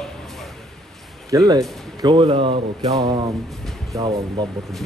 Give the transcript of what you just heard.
كله كولر وكام، ان شاء الله نضبط.